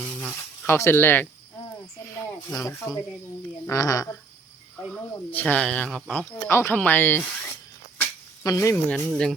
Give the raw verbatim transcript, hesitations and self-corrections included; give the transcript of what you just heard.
เข้าเส้นแรก เออเส้นแรกมันจะเข้าไปในโรงเรียน อ่าฮะ แล้วก็ไปโน่นเลย ใช่นะครับ เอ้า เอ้าทำไม มันไม่เหมือนอย่าง